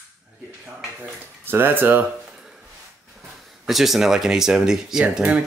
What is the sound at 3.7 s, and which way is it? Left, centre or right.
Speech, centre.